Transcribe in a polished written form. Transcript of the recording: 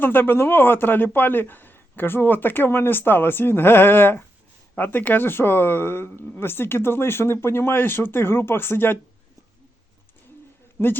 Там тебе нового, тралі-палі? Кажу, от таке в мене сталося. Він ге-ге. А ти кажеш, що настільки дурний, що не розумієш, що в тих групах сидять не